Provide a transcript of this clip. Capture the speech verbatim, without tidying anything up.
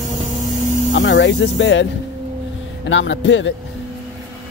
I'm gonna raise this bed and I'm gonna pivot.